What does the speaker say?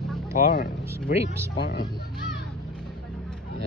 Farms, Grapes Farm.